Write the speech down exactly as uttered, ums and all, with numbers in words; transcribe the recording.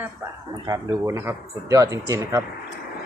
นะครับดูนะครับสุดยอดจริงๆนะครับ